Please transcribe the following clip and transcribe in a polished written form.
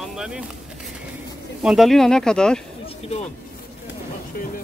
Mandalina. Mandalina ne kadar? 3 kilo 10. Bak şöyle.